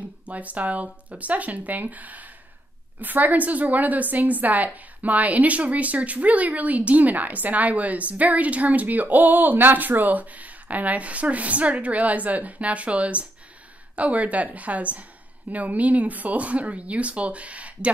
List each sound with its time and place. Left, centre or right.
0.2 s speech: right